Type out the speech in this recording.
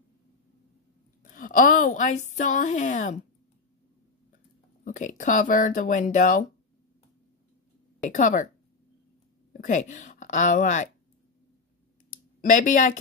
Oh, I saw him. Okay, cover the window. Okay, cover. Okay, alright. Maybe I